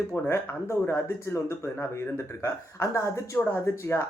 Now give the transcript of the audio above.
போன அந்த ஒரு அதிர்ச்சியில வந்து பார்த்தீங்கன்னா அவ இருந்துட்டு இருக்கா. அந்த அதிர்ச்சியோட அதிர்ச்சியா.